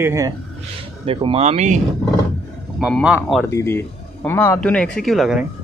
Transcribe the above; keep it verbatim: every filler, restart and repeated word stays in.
हैं। देखो मामी, मम्मा और दीदी। मम्मा आप दोनों एक से क्यों लग रहे हैं?